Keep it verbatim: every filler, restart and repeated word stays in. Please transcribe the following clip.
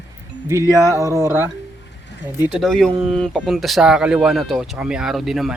Villa Aurora. Eh, dito daw yung papunta sa kaliwa na to, tsaka may araw din naman.